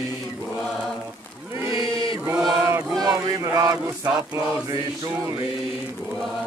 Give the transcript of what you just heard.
Līgo, līgo, govim ragus aplauzīšu, līgo.